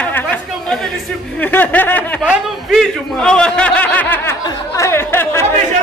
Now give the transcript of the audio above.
Quase que eu mando ele se pá no vídeo, mano.